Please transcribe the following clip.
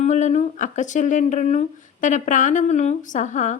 అక్కచెల్లెండ్రను తన ప్రాణమును సహా.